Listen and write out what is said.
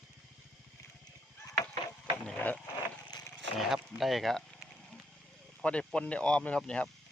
นี่ครับ นี่ครับได้ครับ พอได้ปนได้ออมเลยครับนี่ครับ